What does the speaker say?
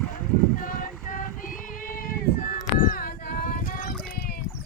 సంతోషమే, సమాధానమే.